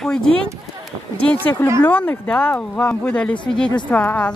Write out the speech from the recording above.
Такой день, день всех влюбленных, да, вам выдали свидетельство о